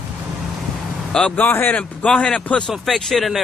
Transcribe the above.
Go ahead and put some fake shit in there.